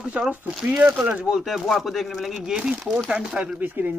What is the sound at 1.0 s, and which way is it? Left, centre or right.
Speech, right.